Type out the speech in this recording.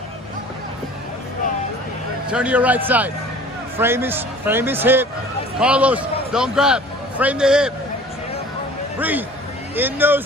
Turn to your right side. Frame his hip. Carlos, don't grab. Frame the hip. Breathe. In nose.